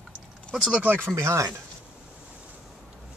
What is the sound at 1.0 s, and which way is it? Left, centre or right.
Speech, right.